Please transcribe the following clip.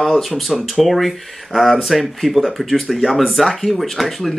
It's from Suntory, the same people that produced the Yamazaki, which actually